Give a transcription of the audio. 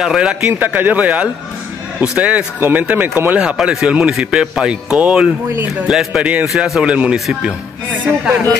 Carrera Quinta, Calle Real. Ustedes, coméntenme cómo les ha parecido el municipio de Paicol. Muy lindo. La experiencia sobre el municipio. Súper.